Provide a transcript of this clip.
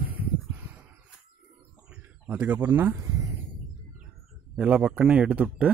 அதுக்கப்புறம் தான் எல்லா பக்கமும் எடுத்து விட்டு.